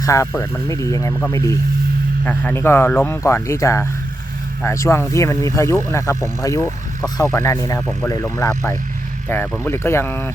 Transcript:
คาเปิดมันไม่ดียังไงมันก็ไม่ดี นะอันนี้ก็ล้มก่อนที่จะ ช่วงที่มันมีพายุนะครับ ผมพายุก็เข้าก่อนหน้านี้นะครับ ผมก็เลยล้มลาบไป แต่ผลผลิตก็ยัง